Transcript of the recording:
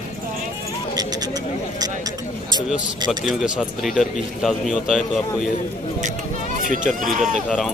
तो बकरियों के साथ ब्रीडर भी लाजमी होता है, तो आपको ये फ्यूचर ब्रीडर दिखा रहा हूँ।